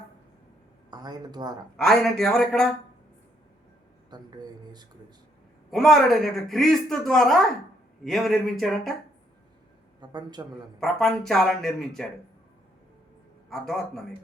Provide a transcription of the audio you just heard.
ఆయన ద్వారా. ఆయన అంటే ఎవరెక్కడ? తండ్రి అయిన యేసుక్రీస్తు. కుమారుడైన క్రీస్తు ద్వారా ఏమి నిర్మించాడంట? ప్రపంచములను. ప్రపంచాలను నిర్మించాడు. అర్థమవుతుందా మీకు?